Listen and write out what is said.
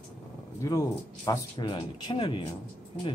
Neurovascular canal이에요. Canal.